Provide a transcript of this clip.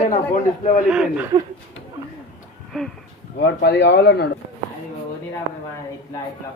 నా phone display వలిపోయింది. వాడు 10 కావాలన్నాడు. అది ఇట్లా ఇట్లా.